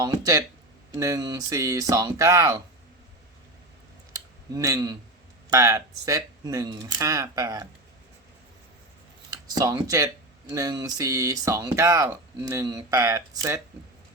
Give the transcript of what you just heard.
27142918เซต158 27142918เซต